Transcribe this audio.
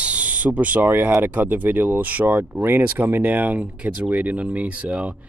Super sorry I had to cut the video a little short. Rain is coming down, kids are waiting on me, so.